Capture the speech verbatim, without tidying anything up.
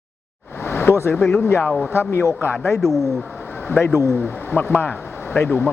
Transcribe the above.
ตัวศิลปินรุ่นเยาว์ถ้ามีโอกาสได้ดูได้ดู มาก ๆ ได้ดู